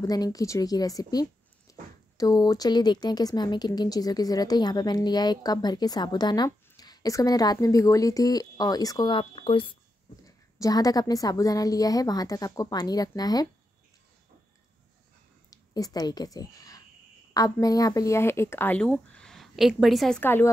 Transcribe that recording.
साबूदाने की खिचड़ी की रेसिपी। तो चलिए देखते हैं कि इसमें हमें किन किन चीज़ों की ज़रूरत है। यहाँ पर मैंने लिया है एक कप भर के साबूदाना। इसको मैंने रात में भिगो ली थी और इसको आपको जहाँ तक आपने साबूदाना लिया है वहाँ तक आपको पानी रखना है इस तरीके से। अब मैंने यहाँ पे लिया है एक आलू, एक बड़ी साइज़ का आलू।